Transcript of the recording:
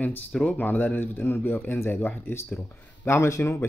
N true، معنى ده نثبت انه ال P of n زائد 1 is true. بعمل شنو؟